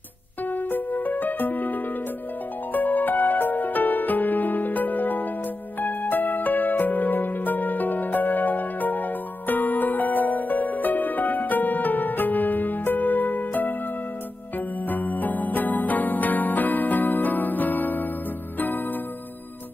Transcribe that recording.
(no speech)